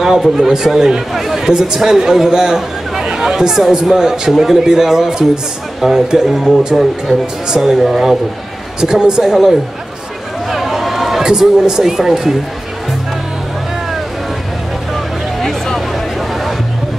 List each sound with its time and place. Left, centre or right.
0.0 s a man's voice: centre
7.1 s a man's voice: centre
7.4 s a man's voice: centre
7.7 s a man's voice: centre
8.8 s a man's voice: centre
10.5 s run: centre
11.2 s a man's voice: centre
15.3 s a sound: centre